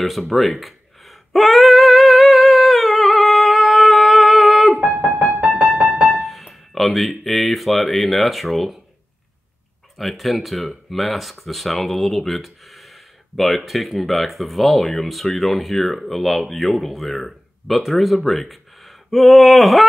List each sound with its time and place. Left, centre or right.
0.0 s a sound: centre
5.5 s music: right
6.0 s speech: centre
9.9 s speech: centre